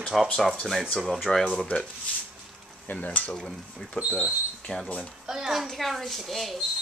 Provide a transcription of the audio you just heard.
Tops off tonight so they'll dry a little bit in there, so when we put the candle in. Oh yeah. Put the candle in today.